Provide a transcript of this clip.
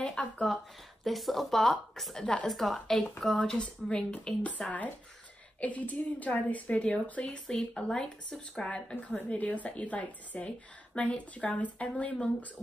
I've got this little box that has got a gorgeous ring inside. If you do enjoy this video, please leave a like, subscribe and comment videos that you'd like to see. My Instagram is Emily Monks.